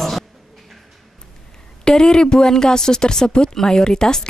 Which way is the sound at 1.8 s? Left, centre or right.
Left.